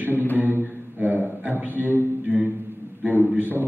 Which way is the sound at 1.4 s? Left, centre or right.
Right.